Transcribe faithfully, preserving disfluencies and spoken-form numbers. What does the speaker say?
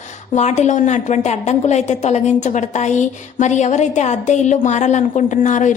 వాటిలో ఉన్నటువంటి అడ్డంకులు అయితే తొలగించబడతాయి. మరి ఎవరైతే అద్దె ఇల్లు మారాలనుకుంటున్నారో.